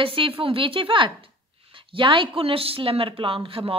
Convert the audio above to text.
Sê vir hom, weet jy wat? Jy kon 'n slimmer plan gemaak.